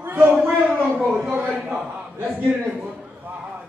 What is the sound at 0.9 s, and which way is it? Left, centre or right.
Speech, right.